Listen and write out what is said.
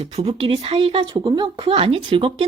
부부끼리 사이가 좋으면 그 안이 즐겁게.